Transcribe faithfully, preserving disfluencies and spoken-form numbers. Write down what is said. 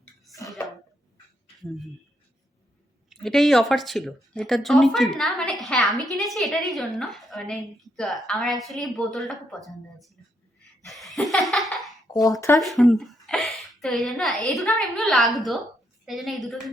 Serum. হুম। এটাই offer ছিল, এটার জন্য কি? অফার না, মানে হ্যাঁ, আমি কিনেছি এটারই জন্য। মানে আমার অ্যাকচুয়ালি বোতলটা খুব পছন্দ হয়েছিল। কথা শুন। তো এই জন্য এই দুটো আমার এমনিও লাগতো, তাই জন্য এই দুটো।